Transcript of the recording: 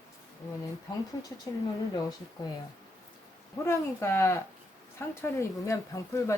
이번엔 병풀 추출물을 넣으실 거예요. 호랑이가 상처를 입으면 병풀.